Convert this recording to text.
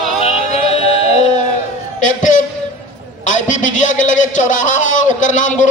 एक ठे आईपी बिटिया के लगे एक चौराहा है, ओकर नाम गुरु।